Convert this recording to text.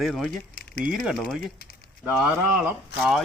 നോക്കി, നീര് കണ്ടോ? നോക്കി, ധാരാളം.